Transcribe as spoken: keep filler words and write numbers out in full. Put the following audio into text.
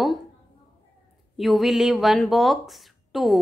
You will leave one box, two.